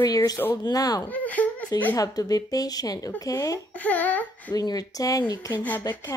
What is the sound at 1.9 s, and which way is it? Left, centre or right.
A woman's voice, left.